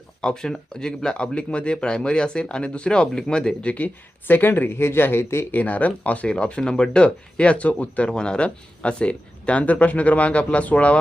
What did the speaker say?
Option जे की ऑब्लिकमध्ये primary असेल आणि दुसऱ्या ऑब्लिकमध्ये जे की सेकंडरी हे जे आहे ते येणार असेल. ऑप्शन नंबर ड हे याचं उत्तर होणार असेल. त्यानंतर प्रश्न क्रमांक आपला 16वा.